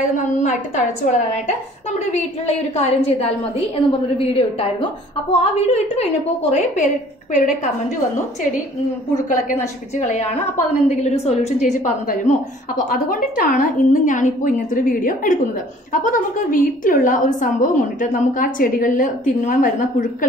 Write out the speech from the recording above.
നന്നായിട്ട് തഴച്ചു വളരാനായിട്ട് നമ്മുടെ വീട്ടിലുള്ള ഈ ഒരു കാര്യം ചെയ്താൽ മതി എന്ന് പറഞ്ഞൊരു വീഡിയോ ഇട്ടായിരുന്നു. അപ്പോൾ ആ വീഡിയോ ഇട്ട് കഴിഞ്ഞപ്പോൾ കുറേ പേരുടെ കമന്റ് വന്നു, ചെടി പുഴുക്കളൊക്കെ നശിപ്പിച്ച് കളയാണ്, അപ്പോൾ അതിനെന്തെങ്കിലും ഒരു സൊല്യൂഷൻ ചേച്ചി പറഞ്ഞു തരുമോ? അപ്പോൾ അതുകൊണ്ടിട്ടാണ് ഇന്ന് ഞാനിപ്പോൾ ഇങ്ങനത്തെ ഒരു വീഡിയോ എടുക്കുന്നത്. അപ്പോൾ നമുക്ക് വീട്ടിലുള്ള ഒരു സംഭവം കൊണ്ടിട്ട് നമുക്ക് ആ ചെടികളിൽ തിന്നുവാൻ വരുന്ന പുഴുക്കൾ